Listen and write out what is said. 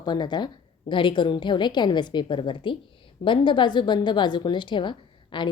आपण आता घडी करून ठेवलं आहे कॅनव्हास पेपरवरती. बंद बाजू बंद बाजूकडूनच ठेवा आणि.